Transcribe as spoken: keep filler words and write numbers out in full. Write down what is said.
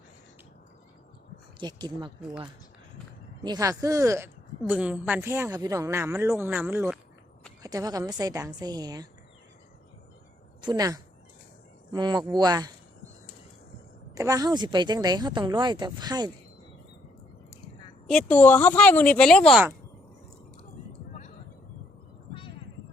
อยากกินหมักบัว นี่ค่ะ คือบึงบานแพงค่ะพี่น้องน้ำมันลงน้ำมันลด เขาจะพากันมาใส่ด่างใส่แห พุ่นน่ะ มองหมักบัว แต่ว่าเฮาสิไปจังไดเฮาต้องลอยแต่พาย เอีตัวเฮาพายมึงนี่ไปเลยบ่